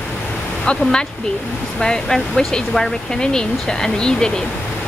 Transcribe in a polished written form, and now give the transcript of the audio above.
Automatically, which is very convenient and easily.